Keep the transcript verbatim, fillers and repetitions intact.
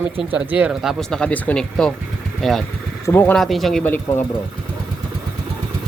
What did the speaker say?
Yung charger, tapos naka-disconnect to. Ayan. Subukan natin siyang ibalik mga bro.